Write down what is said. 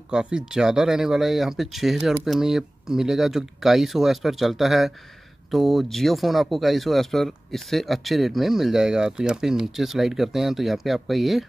काफ़ी ज़्यादा रहने वाला है। यहाँ पे 6000 रुपये में ये मिलेगा, जो काइस OS पर चलता है। तो जियो फ़ोन आपको काइस OS पर इससे अच्छे रेट में मिल जाएगा। तो यहाँ पे नीचे स्लाइड करते हैं तो यहाँ पे आपका ये